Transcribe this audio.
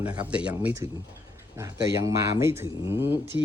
นะครับ แต่ยังไม่ถึง นะแต่ยังมาไม่ถึงที่